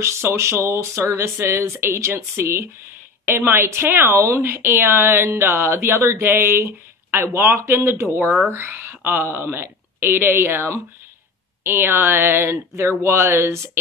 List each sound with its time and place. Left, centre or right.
0.4 s a woman's voice: right